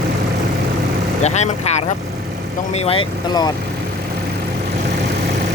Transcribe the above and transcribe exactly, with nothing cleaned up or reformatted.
อย่าให้มันขาดครับ ต้องมีไว้ตลอด